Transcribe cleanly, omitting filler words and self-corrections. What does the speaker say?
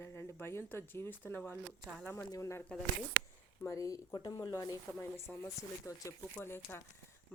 భయంతో జీవిస్తున్న వాళ్ళు చాలామంది ఉన్నారు కదండి. మరి కుటుంబంలో అనేకమైన సమస్యలతో చెప్పుకోలేక.